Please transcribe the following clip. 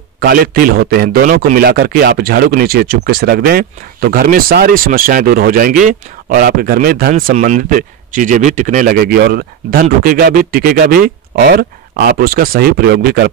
काले तिल होते हैं, दोनों को मिलाकर के आप झाड़ू के नीचे चुपके से रख दें तो घर में सारी समस्याएं दूर हो जाएंगी और आपके घर में धन संबंधित चीज़ें भी टिकने लगेगी और धन रुकेगा भी, टिकेगा भी और आप उसका सही प्रयोग भी कर।